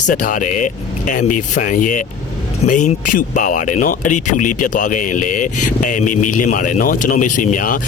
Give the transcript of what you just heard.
ဆက်ထားတဲ့ MB fan ရဲ့ main ဖြူပါပါတယ်နော်အဲ့ဒီဖြူလေးပြတ်သွားခဲ့ရင်လည်း IMA မီးလင်းပါတယ်နော်ကျွန်တော်မိတ်ဆွေများ။